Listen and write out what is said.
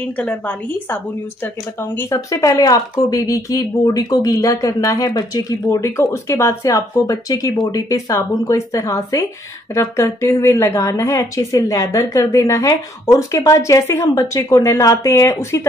Colour वाली ही साबुन use करके बताऊंगी। सबसे पहले आपको बेबी की बॉडी को गीला करना है, बच्चे की बॉडी को। उसके बाद से आपको बच्चे की बॉडी पे साबुन को इस तरह से रब करते हुए लगाना है, अच्छे से लेदर कर देना है। और उसके बाद जैसे हम बच्चे को नहलाते हैं उसी